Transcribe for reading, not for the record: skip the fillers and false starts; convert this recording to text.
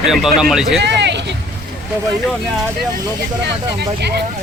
પ્રેમ ભાવના મળી છે. તો ભાઈઓ, અમે આ બ્લોગ ઉતારવા માટે અંબાજી.